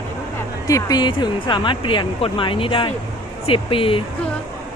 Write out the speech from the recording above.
ในรูปแบบต่างๆ กี่ปีถึงสามารถเปลี่ยนกฎหมายนี้ได้ 10 ปี คือ